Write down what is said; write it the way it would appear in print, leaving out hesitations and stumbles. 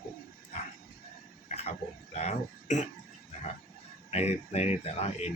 ผมอ่ะ นะครับผมแล้ว นะฮะ ในแต่ละเอง